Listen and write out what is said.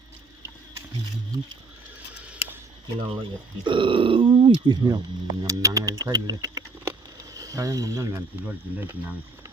พี่น้องละเอียด เอ้ยพี่น้อง ยำหนังไว้ใครอยู่เลย ถ้ายังหนุ่มยังแน่นกินรสกินได้กินหนัง